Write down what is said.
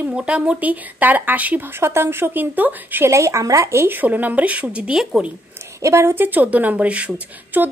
মোটামুটি তার 80% কিন্তু সেলাই আমরা এই 16 নম্বরের সূচ দিয়ে করি। এবার হচ্ছে 14 নম্বরের সূচ।